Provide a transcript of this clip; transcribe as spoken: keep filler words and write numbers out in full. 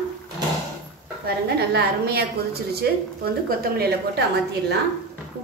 பாருங்கள், நல்லா அருமையாக கொதிச்சிருச்சு. இப்போ வந்து கொத்தமல்லியில் போட்டு அமர்த்திடலாம்.